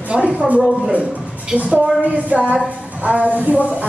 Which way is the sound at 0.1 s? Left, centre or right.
Right.